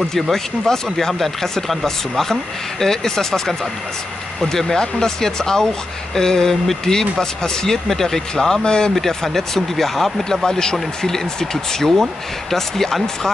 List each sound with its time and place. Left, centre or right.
0.1 s speech: centre
2.8 s speech: centre
8.9 s speech: centre
10.4 s speech: centre